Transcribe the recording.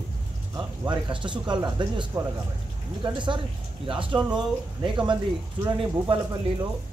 వారి కష్ట సుఖాలను అర్థం చేసుకోవాలి కాబట్టి. ఎందుకంటే సార్ ఈ రాష్ట్రంలో అనేక మంది చూడండి, భూపాలపల్లిలో